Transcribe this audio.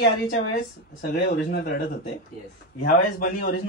यारीच्या वेळेस सगळे ओरिजिनल रडत होते. ह्या वेळेस बनी ओरिजिनल.